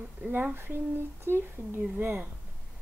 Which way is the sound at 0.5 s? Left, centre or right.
Right.